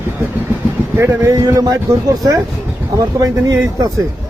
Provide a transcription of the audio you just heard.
এটা এই হলো মাইক ধর করছে, আমার তো বাইতে নিয়ে আছে।